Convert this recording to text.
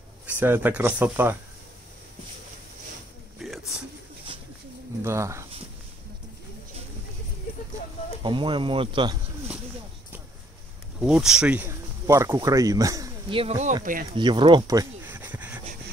Вся эта красота. Пец. Да. По-моему, это лучший парк Украины. Европы. Европы.